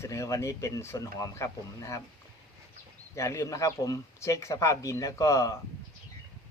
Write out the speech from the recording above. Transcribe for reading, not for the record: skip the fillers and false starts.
เสนอวันนี้เป็นสวนหอมครับผมนะครับ อย่าลืมนะครับผมเช็คสภาพดินแล้วก็